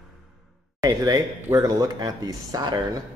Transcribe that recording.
Hey, today we're going to look at the Saturn